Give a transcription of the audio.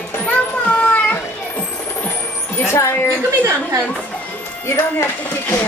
No more. You tired? You can be done, Hens. You don't have to keep.